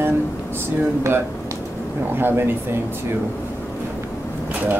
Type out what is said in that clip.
Soon, but we don't have anything to.